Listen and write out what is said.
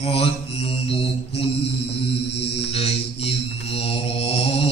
خطبكن إذ.